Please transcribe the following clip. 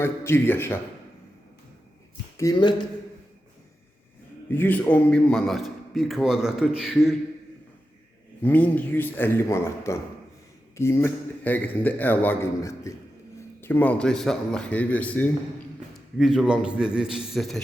Gir yaşa. Qiymət 110 min manat. Bir kvadratı düşür 1150 manatdan. Qiymət həqiqətən də əla qiymətdir. Kim alacaqsa Allah xeyir versin. Videolarımızı izlədiyiniz üçün sizə.